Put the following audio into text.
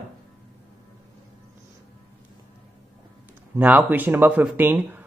Now question number 15.